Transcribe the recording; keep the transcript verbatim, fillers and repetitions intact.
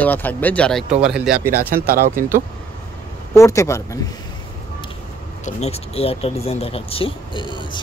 দেওয়া থাকবে, যারা একটু ওভার হেলদি আপিরা আছেন তারাও কিন্তু পরতে পারবেন। তো নেক্সট এই একটা ডিজাইন দেখাচ্ছি, এই।